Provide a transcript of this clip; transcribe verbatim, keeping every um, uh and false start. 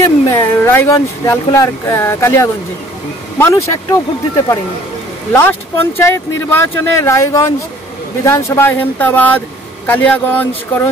রায়গঞ্জ, ডালখোলার কালিয়াগঞ্জে মানুষ একটাও ভোট দিতে পারেনি। লাস্ট পঞ্চায়েত নির্বাচনে রায়গঞ্জ বিধানসভা, হেমতাবাদ, কালিয়াগঞ্জ, করণ।